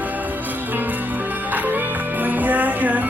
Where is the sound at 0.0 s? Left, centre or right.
Right.